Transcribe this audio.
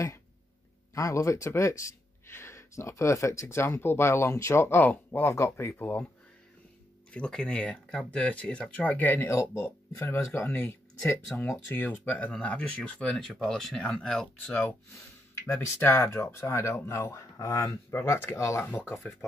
I love it to bits. It's not a perfect example by a long chalk. Oh, well, I've got people on. If you look in here, look how dirty it is. I've tried getting it up, but if anybody's got any tips on what to use better than that, I've just used furniture polish and it hasn't helped, so maybe star drops, I don't know. But I'd like to get all that muck off if possible.